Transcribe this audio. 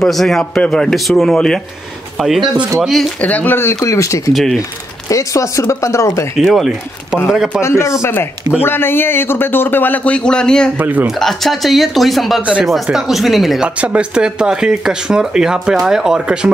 से यहाँ पे वैरायटी शुरू होने वाली है। आइए उसके बाद regular liquid lipstick. जी जी। 180 रुपये, 15 रुपये। ये वाली 15 का पर 15 रुपए में। कूड़ा नहीं है, 1 रुपये 2 रुपये वाला कोई कूड़ा नहीं है। बिल्कुल। अच्छा चाहिए तो ही संपर्क करें, सस्ता कुछ भी नहीं मिलेगा। अच्छा बेचते हैं ताकि कस्टमर यहाँ पे आए और कस्टमर।